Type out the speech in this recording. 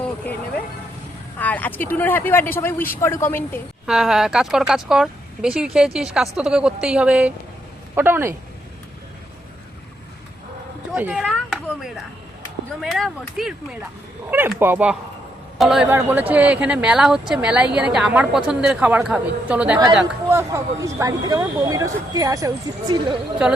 খেয়ে নেবে। আর আজকে টুনুর হ্যাপি বার্থডে, সবাই উইশ করো কমেন্টে। হ্যাঁ হ্যাঁ, কাজ কর কাজ কর, বেশি খেয়েছিস, কাজ তো তোকে করতেই হবে। ওটাও নেই। जो तेरा वो मेरा, जो मेरा वो सिर्फ मेरा। আরে বাবা, চলো এবার বলেছে এখানে মেলা হচ্ছে, মেলায় গিয়ে নাকি আমার পছন্দের খাবার খাবে। চলো দেখা যাক। মালপোয়া খাবো। ইস, বাড়ি থেকে আমার বমির ওষুধ খেয়ে আসা উচিত ছিল। চলো।